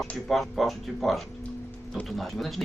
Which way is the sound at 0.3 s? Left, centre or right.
Centre.